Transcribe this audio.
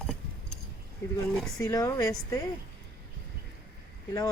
ఇదిగోండి, మిక్సీలో వేస్తే ఇలా.